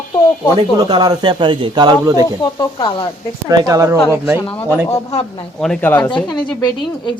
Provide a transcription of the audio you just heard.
অনেকগুলো কালার আছে আপনার, এই যে কালারগুলো দেখেন। কত কালার দেখছেন, প্রায় কালারের অভাব নাই, অনেক অভাব নাই, অনেক কালার আছে। দেখেন এই যে বেডিং, এই।